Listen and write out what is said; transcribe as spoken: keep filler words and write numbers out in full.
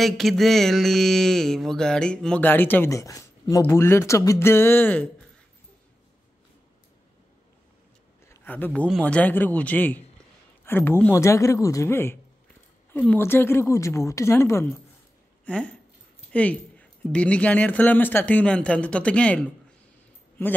ଦେଖିଦେଲି ମୋ ଗାଡ଼ି, ମୋ ଗାଡ଼ି ଚାବି ଦେ, ମୋ ବୁଲେଟ୍ ଚାବି ଦେ। ଆବେ ବୋଉ ମଜାକରେ କହୁଛି। ଆରେ ବୋଉ ମଜାକରେ କହୁଛି ବେ, ମଜାକରେ କହୁଛି ବୋଉ, ତୁ ଜାଣିପାରୁନୁ? ଏଁ ଏଇ ବିନିକି ଆଣିବାର ଥିଲା, ଆମେ ଷ୍ଟାର୍ଟିଂରୁ ଆଣିଥାନ୍ତୁ, ତୋତେ କାଇଁ ଆଇଲୁ? ମୁଁ।